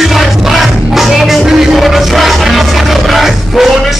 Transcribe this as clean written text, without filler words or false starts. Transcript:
Like black, I'm on the weed on the track, like a sucker back. Going.